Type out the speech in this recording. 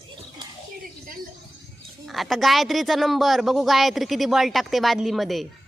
आता गायत्रीचा नंबर बघू, गायत्री किती बॉल टाकते बादलीमध्ये.